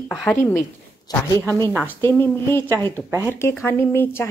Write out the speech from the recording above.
हरी मिर्च चाहे हमें नाश्ते में मिले, चाहे दोपहर के खाने में, चाहे।